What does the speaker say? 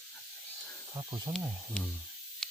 다 보셨네.